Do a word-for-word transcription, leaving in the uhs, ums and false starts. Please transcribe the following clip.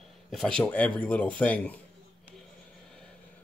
If I show every little thing.